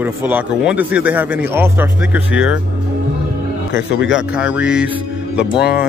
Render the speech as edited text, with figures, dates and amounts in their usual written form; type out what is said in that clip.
In Foot Locker. Wanted to see if they have any All-Star sneakers here. Okay, so we got Kyrie's, LeBron.